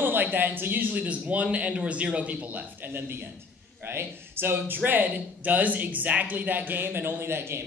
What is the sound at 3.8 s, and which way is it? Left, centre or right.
A woman's voice, right.